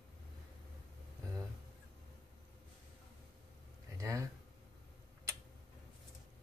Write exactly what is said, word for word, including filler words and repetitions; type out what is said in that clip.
응. 잘 자.